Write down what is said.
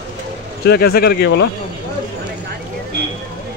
चलो कैसे करके बोला?